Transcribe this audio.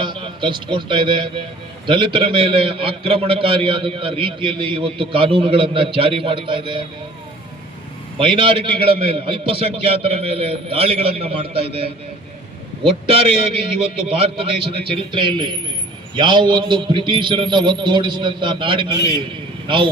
ಕಸ್ಕೊಳ್ತಾ ಇದೆ. ದಲಿತರ ಮೇಲೆ ಆಕ್ರಮಣಕಾರಿಯಾದಂತಹ ರೀತಿಯಲ್ಲಿ ಇವತ್ತು ಕಾನೂನುಗಳನ್ನ ಜಾರಿ ಮಾಡ್ತಾ ಇದೆ. ಮೈನಾರಿಟಿಗಳ ಮೇಲೆ, ಅಲ್ಪಸಂಖ್ಯಾತರ ಮೇಲೆ ದಾಳಿಗಳನ್ನ ಮಾಡ್ತಾ ಇದೆ. ಒಟ್ಟಾರೆಯಾಗಿ ಇವತ್ತು ಭಾರತ ದೇಶದ ಚರಿತ್ರೆಯಲ್ಲಿ ಯಾವ ಒಂದು ಬ್ರಿಟಿಷರನ್ನ ಒದ್ದೋಡಿಸಿದಂತ ನಾಡಿನಲ್ಲಿ ನಾವು.